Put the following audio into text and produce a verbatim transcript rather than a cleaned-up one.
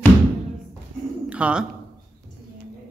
Huh?